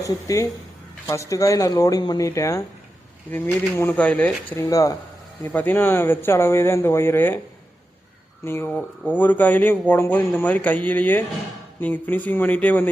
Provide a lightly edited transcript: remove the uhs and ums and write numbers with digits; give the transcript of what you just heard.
சுற்றி ஃபஸ்ட்டு காய் நான் லோடிங் பண்ணிட்டேன். இது மீதி 3 காயில், சரிங்களா? நீங்கள் பார்த்தீங்கன்னா வச்ச அளவே தான் இந்த ஒயரு. நீங்கள் ஒவ்வொரு காயிலையும் போடும்போது இந்த மாதிரி கையிலேயே நீங்கள் ஃபினிஷிங் பண்ணிகிட்டே வந்து.